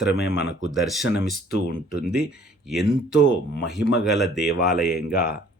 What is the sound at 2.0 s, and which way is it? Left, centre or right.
Speech, centre.